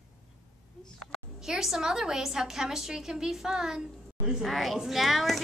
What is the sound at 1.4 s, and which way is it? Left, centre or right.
A woman's voice, centre.